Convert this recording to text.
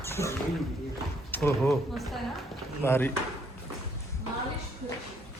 हो हो, भारी.